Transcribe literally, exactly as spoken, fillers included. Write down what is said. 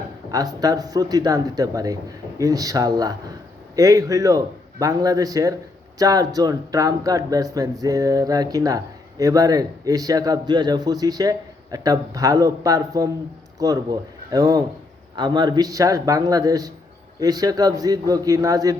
আস্থার প্রতিদান দিতে পারে ইনশাল্লাহ। এই হইল বাংলাদেশের চারজন Trump card batsman, যারা কিনা এবারের এশিয়া কাপ দুই হাজার পঁচিশে একটা ভালো পারফর্ম করব এবং আমার বিশ্বাস বাংলাদেশ এশিয়া কাপ জিতবো কি না জিতবো।